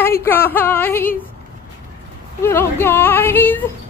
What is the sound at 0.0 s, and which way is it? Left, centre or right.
Speech, centre.